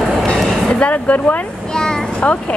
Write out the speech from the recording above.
Is that a good one? Yeah. Okay.